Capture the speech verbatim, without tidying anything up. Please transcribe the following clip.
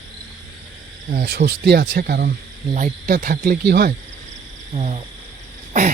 স্বস্তি আছে, কারণ লাইটটা থাকলে কি হয়,